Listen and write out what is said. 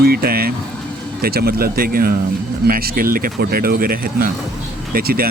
Sweet आहे, त्याच्यामधलं ते मॅश केलेले काय पोटॅटो वगैरे आहेत ना, त्याची त्या.